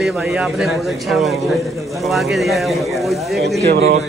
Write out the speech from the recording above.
भाई आपने बहुत अच्छा मेरे को मंगवा के दिया है। वो एक दिन। Okay bro.